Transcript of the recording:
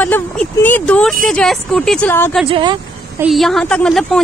मतलब इतनी दूर से जो है स्कूटी चलाकर जो है यहाँ तक मतलब पहुंच।